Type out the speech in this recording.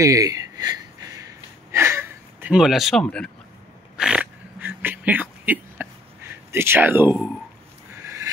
Tengo la sombra, ¿no? Que me cuida. The Shadow.